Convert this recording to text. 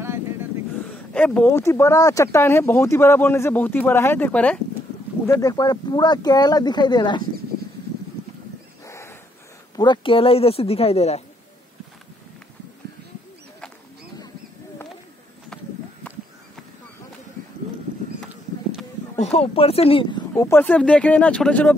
ये बहुत ही बड़ा चट्टान है, बहुत ही बड़ा बोलने से बहुत ही बड़ा है। देख पा रहे उधर, देख पा रहे पूरा केरला दिखाई दे रहा है, पूरा केरला इधर से दिखाई दे रहा है। ऊपर से नहीं, ऊपर से देख रहे हैं ना, छोटे छोटे।